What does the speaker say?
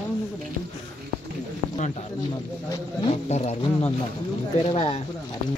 అంట అరుణ్ డాక్టర్ అరుణ్ అన్నట. పేరేవా? అరుణ్.